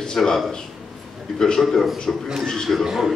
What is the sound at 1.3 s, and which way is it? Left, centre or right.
Speech, centre.